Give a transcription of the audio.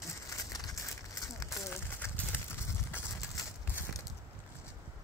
Not sure.